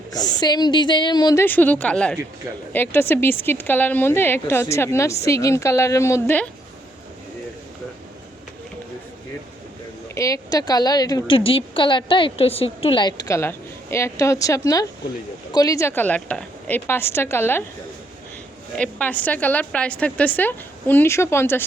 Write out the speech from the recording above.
Same ডিজাইনের মধ্যে শুধু কালার। একটা হচ্ছে বিস্কিট কালারের মধ্যে, একটা হচ্ছে আপনার সি গ্রিন কালারের মধ্যে। একটা কালার, এটা একটু ডিপ কালারটা, একটু হচ্ছে একটু লাইট কালার। একটা হচ্ছে আপনার কলিজা কালারটা। এই পাঁচটা কালার প্রাইস থাকতেছে 1950।